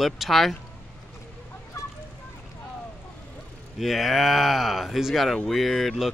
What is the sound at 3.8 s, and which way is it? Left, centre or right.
Speech, centre.